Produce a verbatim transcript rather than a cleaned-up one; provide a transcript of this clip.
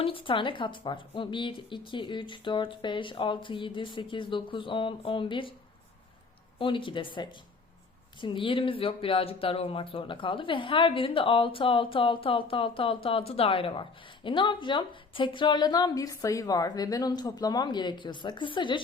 on iki tane kat var. bir, iki, üç, dört, beş, altı, yedi, sekiz, dokuz, on, on bir, on iki desek. Şimdi yerimiz yok, birazcık dar olmak zorunda kaldı ve her birinde altı, altı, altı, altı, altı, altı, altı daire var. E ne yapacağım? Tekrarlanan bir sayı var ve ben onu toplamam gerekiyorsa kısaca